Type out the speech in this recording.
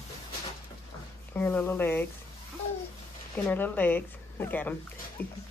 Her little legs. Look at her little legs. Look at them.